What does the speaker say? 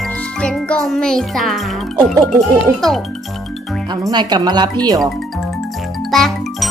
ฉันก็ไม่ทราบ โอ้โอ้โอ้โอ้โอ้ ตก เอาน้องนายกลับมารับพี่เหรอ ไป